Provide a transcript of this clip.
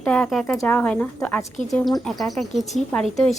একা একা যাওয়া হয় না। তো আজকে যেমন একা একা গেছি, বাড়িতেও।